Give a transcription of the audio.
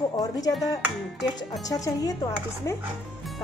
और भी ज़्यादा टेस्ट अच्छा चाहिए तो आप इसमें।